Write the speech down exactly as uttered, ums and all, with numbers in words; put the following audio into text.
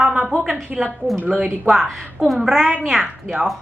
เรามาพูดกันทีละกลุ่มเลยดีกว่า กลุ่มแรกเนี่ย เดี๋ยว